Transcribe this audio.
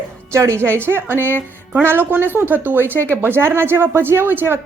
ચડી જાય છે. અને ઘણા લોકોને શું થતું હોય છે કે બજારના જેવા ભજીયા હોય છે એવા.